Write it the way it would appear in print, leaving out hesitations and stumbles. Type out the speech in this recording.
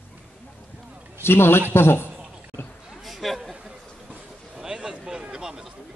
Přímo hleď Pohov.